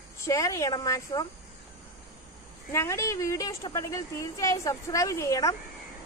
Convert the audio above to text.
Share ചെയ്യണം maximum. ഞങ്ങളുടെ ഈ വീഡിയോ ഇഷ്ടപ്പെട്ടെങ്കിൽ തീർച്ചയായും സബ്സ്ക്രൈബ് ചെയ്യണം.